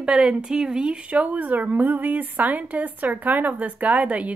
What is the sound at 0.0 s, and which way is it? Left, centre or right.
A woman's voice, right.